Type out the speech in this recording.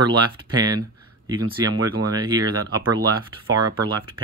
Upper left pin, you can see I'm wiggling it here, that upper left, far upper left pin.